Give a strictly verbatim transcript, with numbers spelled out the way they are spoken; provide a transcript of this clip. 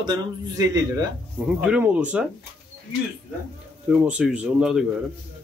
Adanamız yüz elli lira. Hı hı. Dürüm olursa? yüz lira. Dürüm olsa yüz lira. Onları da görelim.